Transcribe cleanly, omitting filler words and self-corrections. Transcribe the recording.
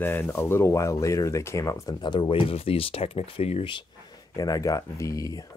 Then a little while later, they came out with another wave of these Teknic figures, and I got the